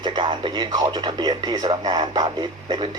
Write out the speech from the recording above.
จการไปยื่นขอจดทะเบียนที่สำนักงานพาณิชย์ในพื้น